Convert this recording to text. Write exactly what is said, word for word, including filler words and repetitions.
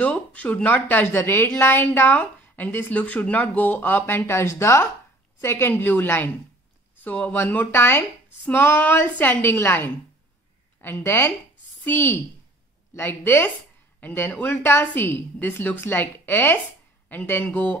Loop should not touch the red line down, and this loop should not go up and touch the second blue line. So one more time, small standing line and then C like this, and then ulta C. This looks like S, and then go.